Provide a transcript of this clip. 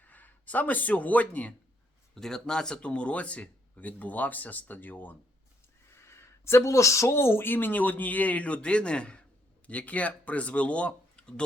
Саме сьогодні, в 19-му році, відбувався стадіон. Це було шоу імені однієї людини, яке призвело до